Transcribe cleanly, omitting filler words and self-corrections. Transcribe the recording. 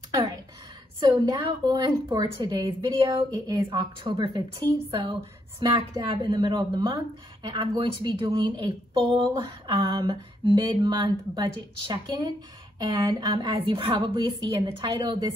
All right, so now on for today's video. It is October 15th, so smack dab in the middle of the month, and I'm going to be doing a full mid-month budget check-in. And as you probably see in the title, this